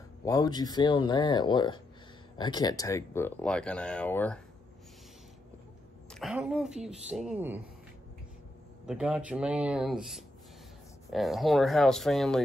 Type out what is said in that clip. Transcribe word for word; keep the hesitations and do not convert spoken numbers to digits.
Why would you film that? What? I can't take but like an hour. I don't know if you've seen the Gotcha Man's and Horner House Family.